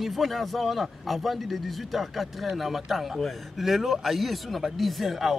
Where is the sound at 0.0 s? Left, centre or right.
Centre.